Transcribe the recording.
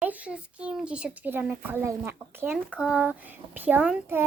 Hej wszystkim, dziś otwieramy kolejne okienko, piąte.